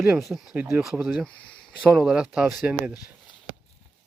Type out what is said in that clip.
Biliyor musun? Videoyu kapatacağım. Son olarak tavsiye nedir?